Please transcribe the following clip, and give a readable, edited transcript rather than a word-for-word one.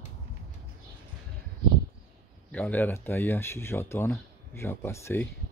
Galera, tá aí a XJ, já passei.